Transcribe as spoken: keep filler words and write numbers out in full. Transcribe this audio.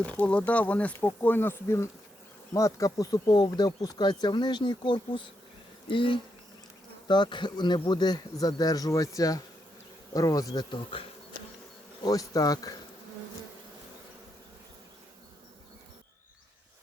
Холода, вони спокійно собі, матка поступово буде опускатися в нижній корпус і так не буде задержуватися розвиток. Ось так.